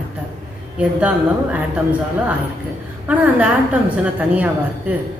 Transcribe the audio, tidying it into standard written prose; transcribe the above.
எதாக இருந்தாலும் ஆட்டம்ஸால் ஆயிருக்கு. ஆனால் அந்த ஆட்டம்ஸ் என்ன தனியாவாக இருக்குது?